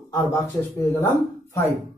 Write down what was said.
আর ভাগশেষ পেয়ে গেলাম 5।